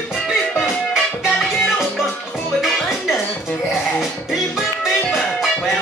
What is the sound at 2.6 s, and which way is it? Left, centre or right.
Music, centre.